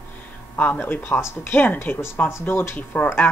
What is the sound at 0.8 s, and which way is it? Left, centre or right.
Speech, left.